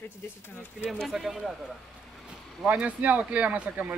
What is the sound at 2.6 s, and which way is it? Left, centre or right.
Speech, right.